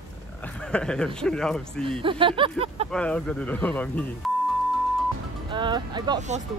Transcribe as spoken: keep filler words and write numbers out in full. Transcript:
I am Chun Yao C. What else do you know about me? Uh, I got forced to